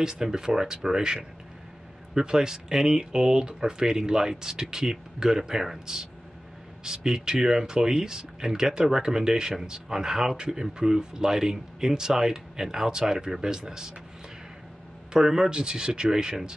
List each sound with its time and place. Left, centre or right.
0.0 s speech: centre
15.1 s speech: centre